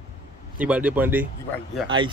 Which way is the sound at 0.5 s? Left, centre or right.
Centre.